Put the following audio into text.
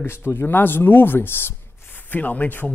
Estúdio nas Nuvens. Finalmente fomos.